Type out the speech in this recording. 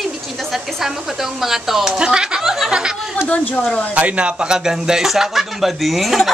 Quintos at kasama ko tong mga to. Ano mo doon, Joross? Ay, napakaganda. Isa ako dun bading.